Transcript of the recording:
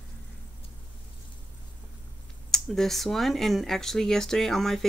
This one, and actually yesterday on my